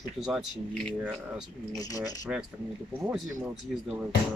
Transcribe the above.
Маршрутизації при екстреній допомозі. Ми от з'їздили в